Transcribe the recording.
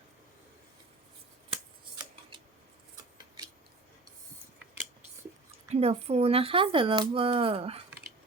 The Fool นะคะ The Lover.